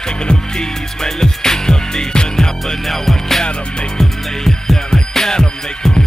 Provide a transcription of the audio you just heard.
Taking them keys, man, let's pick up these. But now, I gotta make them lay it down. I gotta make them.